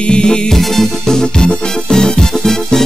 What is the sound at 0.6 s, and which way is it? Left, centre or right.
Music, centre.